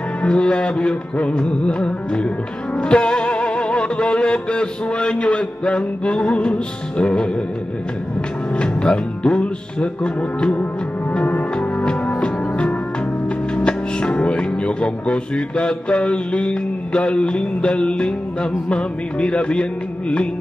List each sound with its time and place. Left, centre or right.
0.2 s music: left
8.5 s music: left
13.7 s speech: left